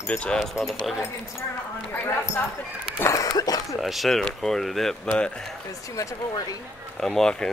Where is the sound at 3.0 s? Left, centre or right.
Left.